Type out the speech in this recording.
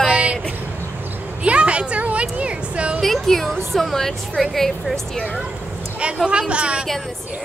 But yeah, it's our 1 year, so thank you so much for a great first year. And we'll have do it again this year.